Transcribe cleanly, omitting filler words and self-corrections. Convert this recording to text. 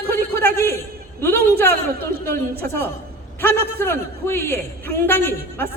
코니코닥이 노동조합으로 똘똘 뭉쳐서 탐욕스러운 코웨이에 당당히 맞서.